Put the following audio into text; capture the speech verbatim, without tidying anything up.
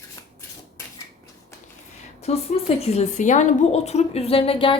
Tılsım sekizlisi, yani bu oturup üzerine